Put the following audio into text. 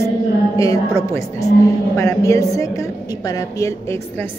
Propuestas para piel seca y para piel extra.